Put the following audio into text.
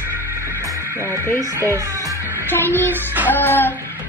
Yeah, taste test. Chinese.